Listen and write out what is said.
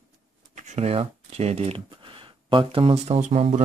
Şuraya C diyelim. Baktığımızda o zaman